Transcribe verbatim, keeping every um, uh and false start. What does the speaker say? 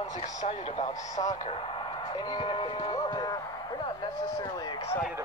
Excited about soccer. And even if they love it, they're not necessarily excited.